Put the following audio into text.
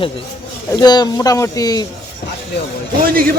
এই যে মোটামুটি।